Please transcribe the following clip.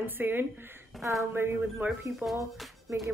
Soon, maybe with more people, making